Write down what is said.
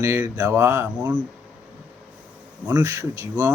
দেওয়া এমন মনুষ্য জীবন।